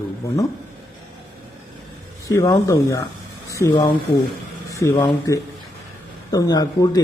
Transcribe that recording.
ပေါ့နော်။ရှေ့ပေါင်း3ညရှေ့ပေါင်း9ရှေ့ပေါင်း1 3 9 1။